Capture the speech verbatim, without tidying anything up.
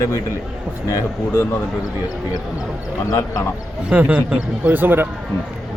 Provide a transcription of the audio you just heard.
വീട്ടിൽ സ്നേഹക്കൂട് എന്ന് പറഞ്ഞിട്ടൊരു തിയേറ്റർ ഉണ്ട്, വന്നാൽ കാണാം. ഒരു ദിവസം വരാം. ഉം.